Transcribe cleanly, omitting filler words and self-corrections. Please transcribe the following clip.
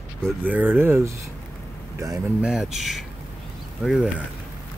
But there it is. Diamond match. Look at that.